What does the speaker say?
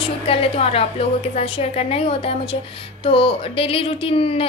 Shoot कर लेती हूँ और आप लोगों के साथ शेयर करना ही होता है मुझे। तो डेली रूटीन।